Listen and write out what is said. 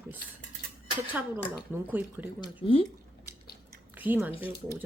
있어. 케찹으로 막 눈, 코, 입 그리고 아주 응? 귀 만들고.